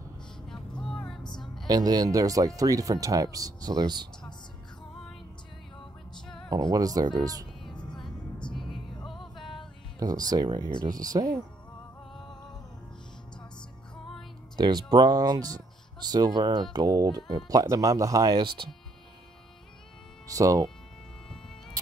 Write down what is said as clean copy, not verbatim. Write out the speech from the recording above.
And then there's like three different types. So there's, hold on, what is there? There's, doesn't say right here. Does it say? There's bronze, silver, gold, and platinum. I'm the highest. So